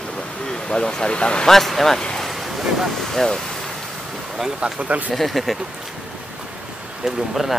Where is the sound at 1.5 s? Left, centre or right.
Centre.